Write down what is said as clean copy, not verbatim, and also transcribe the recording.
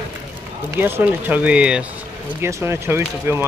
1126, 1126 રૂપિયામાં.